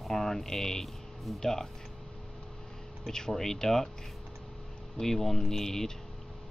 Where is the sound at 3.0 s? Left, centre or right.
Centre.